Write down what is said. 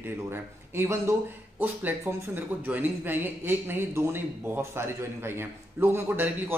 हो रहे हैं। इवन दो उस प्लेटफॉर्म से मेरे को ज्वाइनिंग भी आई है, एक नहीं दो नहीं बहुत सारी ज्वाइनिंग आई हैं। लोग मेरे को डायरेक्टली कॉल।